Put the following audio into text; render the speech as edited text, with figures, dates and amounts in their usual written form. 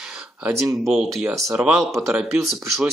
Один болт я сорвал, поторопился, пришлось